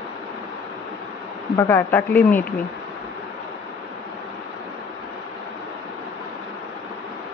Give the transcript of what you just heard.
बघा, टाकले मीठ मी.